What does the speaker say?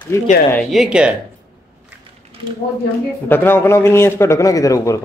ये क्या है, ये क्या है? ढकना वकना भी नहीं है इसका, ढकना किधर है ऊपर?